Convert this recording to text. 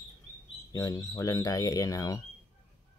Yun, walang daya yan, oh.